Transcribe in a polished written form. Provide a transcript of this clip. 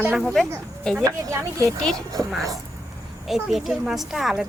রান্না হবে। এই যে পেটির মাছ, এই পেটির মাছটা আলাদা।